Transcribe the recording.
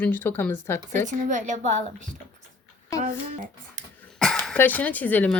Turuncu tokamızı taktık. Saçını böyle bağlamış topuz. Evet. Kaşını çizelim.